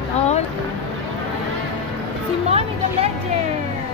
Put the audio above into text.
Oh. Si Mommy the Legend.